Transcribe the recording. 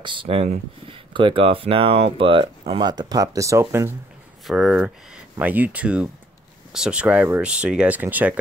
Then click off now, but I'm about to pop this open for my YouTube subscribers so you guys can check